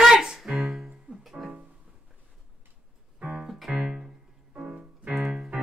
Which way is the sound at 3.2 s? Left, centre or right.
Centre.